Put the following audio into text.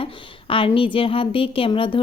আর নিজের হাত দিয়ে ক্যামেরা।